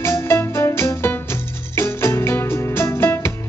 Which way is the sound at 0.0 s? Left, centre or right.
Left.